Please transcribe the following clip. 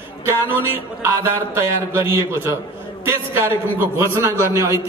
कानुनी आधार तयार गरिएको छ। त्यस कार्यक्रमको घोषणा गर्ने।